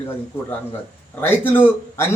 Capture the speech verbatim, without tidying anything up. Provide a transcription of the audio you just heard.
కాదు, ఇంకోటి రకం కాదు. రైతులు అన్ని.